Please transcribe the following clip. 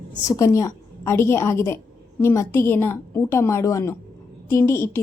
ಸುಕನ್ಯಾ, ಅಡಿಗೆ ಆಗಿದೆ, ನಿಮ್ಮ ಅತ್ತಿಗೆನ ಊಟ ಮಾಡು ಅನ್ನು. ತಿಂಡಿ ಇಟ್ಟಿದ್ದೀನಿ.